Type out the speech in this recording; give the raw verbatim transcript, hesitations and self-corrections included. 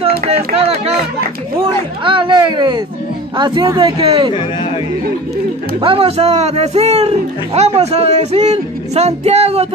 De estar acá muy alegres. Así es de que vamos a decir, vamos a decir Santiago.